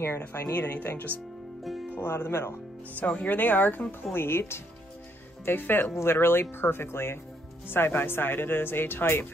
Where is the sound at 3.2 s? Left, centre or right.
Left.